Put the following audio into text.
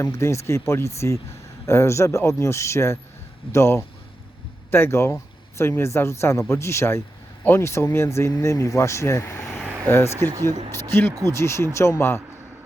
Gdyńskiej policji, żeby odniósł się do tego, co im jest zarzucano, bo dzisiaj oni są między innymi właśnie z kilkudziesięcioma